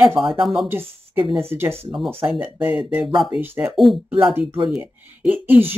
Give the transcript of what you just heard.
I'm just giving a suggestion. I'm not saying that they're rubbish. They're all bloody brilliant. It is